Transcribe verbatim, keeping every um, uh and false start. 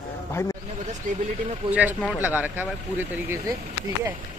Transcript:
भाई मैंने पता स्टेबिलिटी में कोई चेस्ट माउंट लगा रखा है भाई पूरे तरीके से, ठीक है।